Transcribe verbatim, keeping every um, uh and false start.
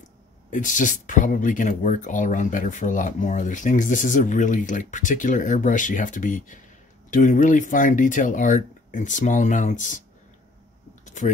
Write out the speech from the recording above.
It's just probably gonna work all around better for a lot more other things. This is a really like particular airbrush. You have to be doing really fine detailed art in small amounts for